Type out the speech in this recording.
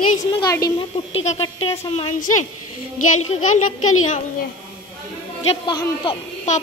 इसमें गाड़ी में पुट्टी का कट्टे का सामान से गैल के गैल रख के ले आऊंगे। जब हम पापा।